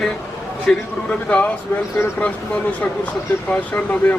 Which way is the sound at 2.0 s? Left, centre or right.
Left.